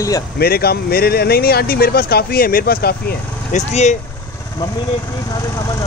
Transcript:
लिया। मेरे काम मेरे लिए नहीं, नहीं आंटी मेरे पास काफ़ी है, मेरे पास काफ़ी है, इसलिए मम्मी ने इसलिए सारे सामान।